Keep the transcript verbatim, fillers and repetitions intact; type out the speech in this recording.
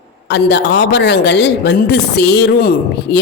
அந்த ஆபரணங்கள் வந்து சேரும்.